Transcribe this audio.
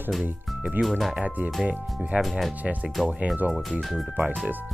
If you were not at the event, you haven't had a chance to go hands-on with these new devices.